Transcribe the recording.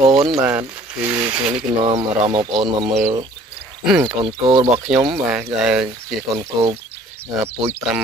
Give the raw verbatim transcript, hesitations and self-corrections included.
អូនបាទគឺថ្ងៃនេះគឺនាំអារម្មណ៍បងប្អូនមកមើលកូនគោរបស់ខ្ញុំបាទដែលជាកូនគោពូជប្រាំ។